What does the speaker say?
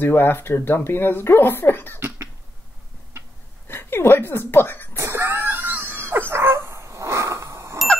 Do after dumping his girlfriend? He wipes his butt.